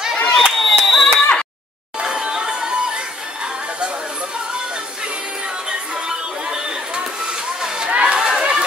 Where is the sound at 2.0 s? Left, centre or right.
Centre.